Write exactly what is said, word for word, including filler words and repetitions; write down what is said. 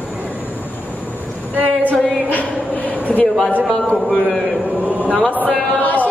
네, 저희가 드디어 마지막 곡을 남았어요.